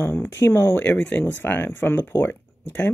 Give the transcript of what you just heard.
Chemo, everything was fine from the port. Okay.